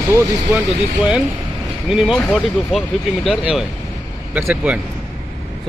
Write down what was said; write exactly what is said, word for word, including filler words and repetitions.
So this point to this point minimum forty to fifty meter away, backside point.